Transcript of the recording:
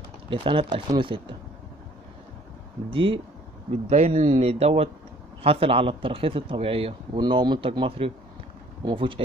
لسنة 2006. دي بتبين ان دوت حاصل على التراخيص الطبيعية وان هو منتج مصري ومفيهوش.